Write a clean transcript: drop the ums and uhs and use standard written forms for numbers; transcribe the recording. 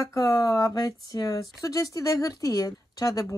Dacă aveți sugestii de hârtie, cea de